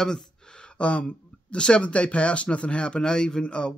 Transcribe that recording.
The seventh day passed, nothing happened. I even